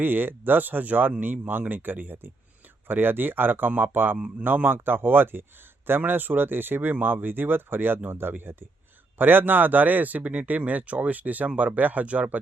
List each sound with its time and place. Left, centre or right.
0.0 s a man's voice: right
6.0 s a man's voice: right
8.1 s a man's voice: right